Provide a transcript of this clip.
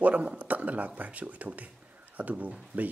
ꯄꯣꯠ ꯑꯃ ꯃꯊꯟꯇ ꯂꯥꯛꯄ ꯍꯥꯏꯕꯁꯤ ꯑꯣꯏꯊꯣꯛꯇꯦ꯫ ꯑꯗꯨꯕꯨ꯫